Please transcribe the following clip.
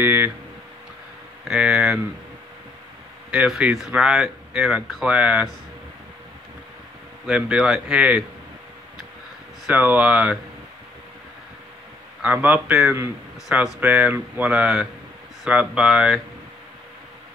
And if he's not in a class, then be like, hey, so I'm up in South Bend, wanna stop by?